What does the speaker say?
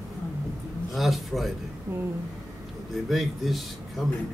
Last Friday. So they make this coming.